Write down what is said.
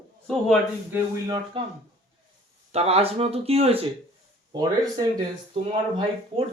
So what if they will not come? তারা আসবে না তো কি হয়েছে? পরের সেন্টেন্স, তোমার ভাই।